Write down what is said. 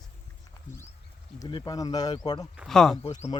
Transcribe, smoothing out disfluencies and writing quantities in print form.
Dilip Anand Gaikwad. Compost.